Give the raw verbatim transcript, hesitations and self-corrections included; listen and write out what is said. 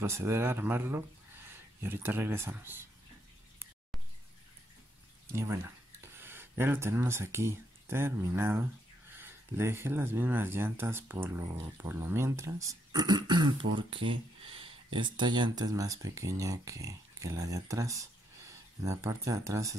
Proceder a armarlo y ahorita regresamos. Y bueno, ya lo tenemos aquí terminado. Le dejé las mismas llantas por lo, por lo mientras, porque esta llanta es más pequeña que, que la de atrás. En la parte de atrás.